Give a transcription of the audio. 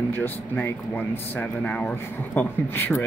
just make 1 7-hour long trip.